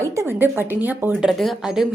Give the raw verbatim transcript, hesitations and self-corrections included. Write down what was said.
வயிற்று வந்து பட்டினியாக போடுறது அது.